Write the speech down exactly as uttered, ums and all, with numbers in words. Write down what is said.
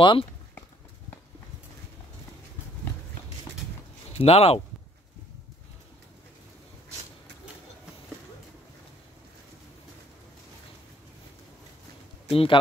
One, দাঁড়াও। তুমি।